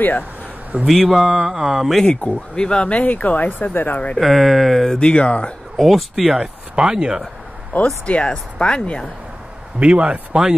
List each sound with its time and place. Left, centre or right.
0.8 s speech: centre
2.0 s speech: centre
3.0 s speech: left
4.2 s speech: centre
4.9 s speech: left
5.8 s speech: centre
6.7 s speech: centre
7.7 s speech: left
9.8 s a man's voice: right